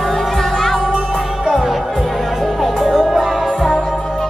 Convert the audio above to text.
Cầu thầy chữa qua sông.